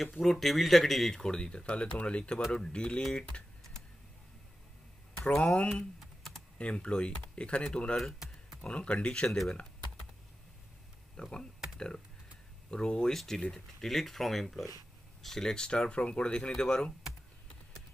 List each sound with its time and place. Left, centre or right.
0.2 s speech: centre
1.2 s speech: centre
5.1 s speech: left
5.9 s computer keyboard: centre
6.6 s speech: left
11.1 s speech: left
12.7 s speech: left